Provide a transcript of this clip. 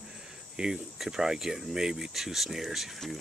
You could probably get maybe 2 snares if you